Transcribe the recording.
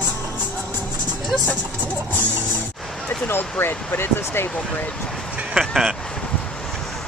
This is so cool. It's an old bridge, but it's a stable bridge.